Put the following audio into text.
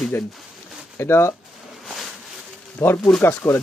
Design, এটা ভরপুর কাজ করা।